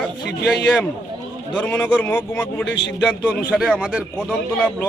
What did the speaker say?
CPIM Dharmanagar মহকুমা কমিটির সিদ্ধান্ত অনুসারে আমাদের কদমতলা ব্লক।